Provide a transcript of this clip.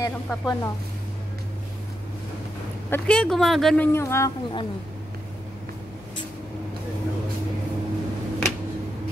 Meron pa po, no? Ba't kaya gumaganon yung aking ano?